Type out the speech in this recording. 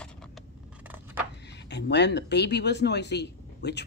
And when the baby was noisy, which